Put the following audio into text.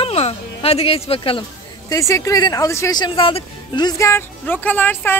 Mı? Hadi geç bakalım. Teşekkür edin. Alışverişlerimizi aldık. Rüzgar, rokalar sen.